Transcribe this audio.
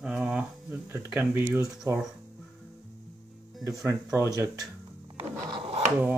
that can be used for different project. So